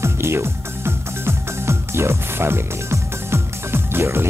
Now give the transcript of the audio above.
You, your family, your